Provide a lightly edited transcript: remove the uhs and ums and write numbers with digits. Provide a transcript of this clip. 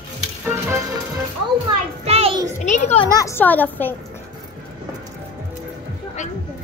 Oh my days! We need to go on that side, I think.